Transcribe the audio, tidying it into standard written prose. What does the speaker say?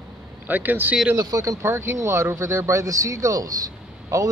I can see it in the fucking parking lot over there by the seagulls. All